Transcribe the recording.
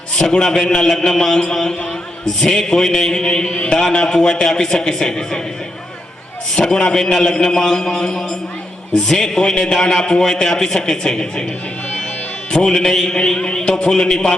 સગુણાબેનના લગ્નમાં જે કોઈને દાન આપવું હોય તે આપી શકે છે. સગુણાબેનના લગ્નમાં જે કોઈને દાન આપવું હોય તે આપી શકે છે. ફૂલ નહીં તો ફૂલની.